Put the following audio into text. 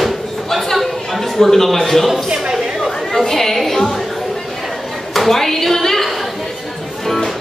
What's up? I'm just working on my jumps. Okay. Why are you doing that?